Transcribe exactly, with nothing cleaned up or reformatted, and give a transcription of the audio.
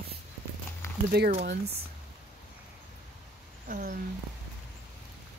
The bigger ones. Um,